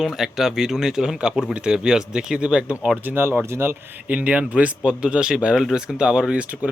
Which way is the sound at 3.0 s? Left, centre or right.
Right.